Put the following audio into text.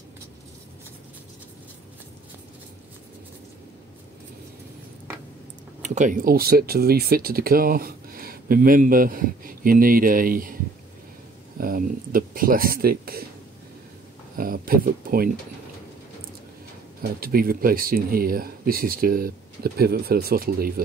Okay, all set to refit to the car. Remember, you need a the plastic pivot point to be replaced in here. This is the pivot for the throttle lever.